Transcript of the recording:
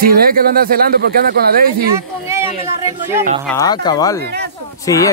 Si ve que lo anda celando porque anda con la Daisy. Con ella me la arreglo yo. Ajá, cabal. Sí.